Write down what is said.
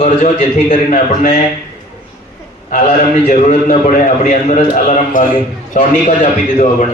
કરજો, જેથી કરીને આપણને અલાર્મની જરૂરત ન પડે, આપણી અંદર જ અલાર્મ વાગે. ટોનિક જ આપી દીધું આપણને.